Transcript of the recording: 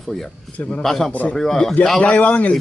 Follar. Y pasan por arriba de las cabras. Ya llevaban el